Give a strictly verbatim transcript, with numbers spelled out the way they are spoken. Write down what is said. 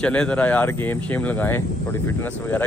चलें ज़रा यार गेम शेम लगाएं, थोड़ी फिटनेस वगैरह।